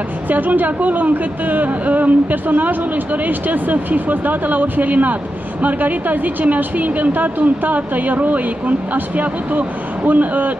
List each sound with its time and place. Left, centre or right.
0.3 s speech: right